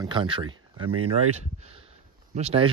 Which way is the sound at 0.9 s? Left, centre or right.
Right.